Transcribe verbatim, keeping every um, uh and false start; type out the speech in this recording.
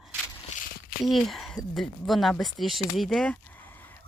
І вона швидше зійде.